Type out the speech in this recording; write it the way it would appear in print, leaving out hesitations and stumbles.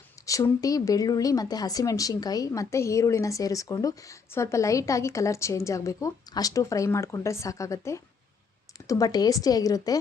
ಶುಂಠಿ, ಬೆಳ್ಳುಳ್ಳಿ ಮತ್ತು ಹಸಿಮೆಣ್ಸಿನ್ಕಾಯಿ ಮತ್ತು ಈರುಳ್ಳಿನ ಸೇರಿಸ್ಕೊಂಡು ಸ್ವಲ್ಪ ಲೈಟಾಗಿ ಕಲರ್ ಚೇಂಜ್ ಆಗಬೇಕು, ಅಷ್ಟು ಫ್ರೈ ಮಾಡಿಕೊಂಡ್ರೆ ಸಾಕಾಗುತ್ತೆ. ತುಂಬ ಟೇಸ್ಟಿಯಾಗಿರುತ್ತೆ.